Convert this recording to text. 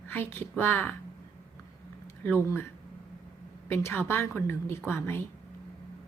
ให้คิดว่า ลุงอ่ะ เป็นชาวบ้านคนหนึ่งดีกว่าไหม